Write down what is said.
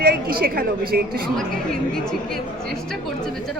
কি শেখালো অভিষেক একটু শুনি। আমাকে হিন্দি শিখিয়ে চেষ্টা করছে বেচারা।